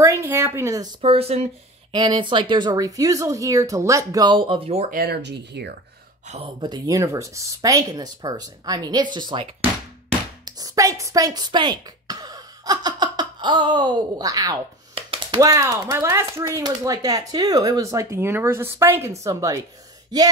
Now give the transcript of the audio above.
Bring happiness to this person, and it's like there's a refusal here to let go of your energy here. Oh, but the universe is spanking this person. I mean, it's just like spank, spank, spank. Oh, wow. Wow. My last reading was like that too. It was like the universe is spanking somebody. Yeah.